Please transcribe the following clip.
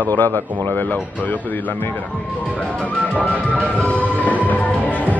Dorada como la de Lau, pero yo pedí la negra.